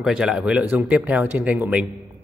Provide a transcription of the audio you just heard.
Quay trở lại với nội dung tiếp theo trên kênh của mình.